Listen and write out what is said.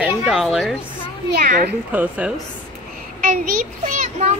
$10. Yeah. Golden pothos. And the plant Mom.